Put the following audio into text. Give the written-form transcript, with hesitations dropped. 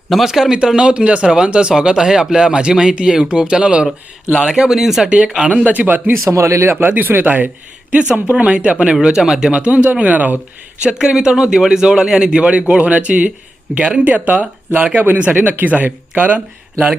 नमस्कार मित्रांनो, तुमच्या सर्वांचं स्वागत आहे आपल्या माझी माहिती या यूट्यूब चॅनलवर. लाडक्या बहिणींसाठी एक आनंदाची बातमी समोर आलेली आपल्याला दिसून येत आहे. ती संपूर्ण माहिती आपण या व्हिडिओच्या माध्यमातून जाणून घेणार आहोत. शेतकरी मित्रांनो, दिवाळी जवळ आली आणि दिवाळी गोड होण्याची गॅरंटी आता लाडक्या बहिणींसाठी नक्कीच आहे, कारण लाडक्या